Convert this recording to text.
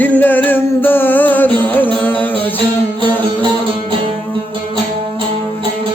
Dillerim dar ağacında.